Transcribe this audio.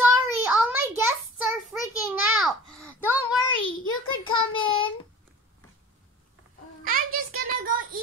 Sorry, all my guests are freaking out. Don't worry, you could come in. I'm just gonna go.